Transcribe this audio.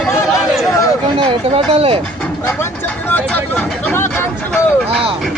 పెట్టండి, ఎటు పెట్టాలి? ప్రపంచ దినోత్సవ శుభాకాంక్షలు.